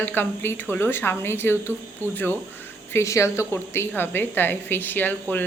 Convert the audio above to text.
Complete হলো। সামনেই যেহেতু পুজো, ফেসিয়াল তো করতেই হবে, তাই ফেসিয়াল।